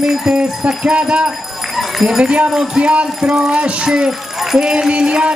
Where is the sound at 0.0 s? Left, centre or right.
Centre.